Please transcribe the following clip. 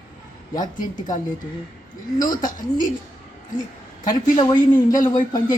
Accident కాలేదు, ఎన్నో అన్ని కరిపిలో పోయి నేను ఇళ్ళలో పోయి పనిచేసి.